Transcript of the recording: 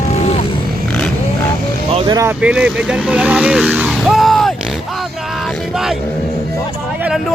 Oh, dira, Philip, John Paul Arangis. Hoy! Ah, grabe, bay! So, ayan ang.